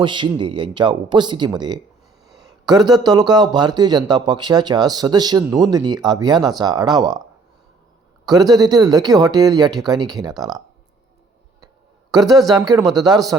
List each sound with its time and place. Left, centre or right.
0.0 s speech: centre
8.3 s speech: centre
12.5 s speech: centre